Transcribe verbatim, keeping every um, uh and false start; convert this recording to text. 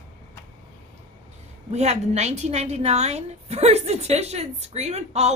We have the nineteen ninety-nine first edition Screaming Hall.